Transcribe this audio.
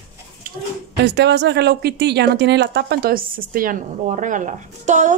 Este vaso de Hello Kitty ya no tiene la tapa, entonces este ya no, lo voy a regalar. Todo.